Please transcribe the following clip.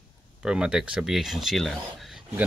Permatex Aviation Sealant.